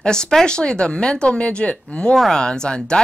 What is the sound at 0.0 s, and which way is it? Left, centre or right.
Speech, centre.